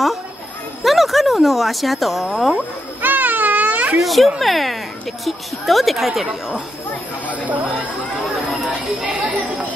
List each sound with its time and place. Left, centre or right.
0.8 s a sound: centre
2.5 s baby cry: right
4.0 s a woman's voice: centre
7.4 s speech: right